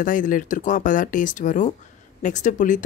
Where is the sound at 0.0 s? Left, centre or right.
Left.